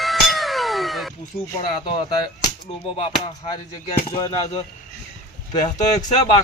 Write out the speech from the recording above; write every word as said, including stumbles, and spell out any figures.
પૂછવું પડે. આ તો અત્યારે ડોબો બાપા સારી જગ્યાએ જોઈ ના જો. ભેંસ તો એક છે.